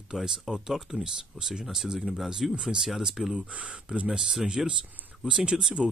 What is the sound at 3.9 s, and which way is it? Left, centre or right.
Speech, right.